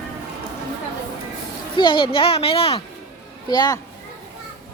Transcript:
เฟียเห็นย่าไหมล่ะ เฟีย